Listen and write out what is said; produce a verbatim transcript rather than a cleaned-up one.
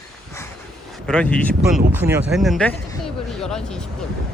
열한 시 이십 분 오픈이어서 했는데 테이블이 열한 시 이십 분.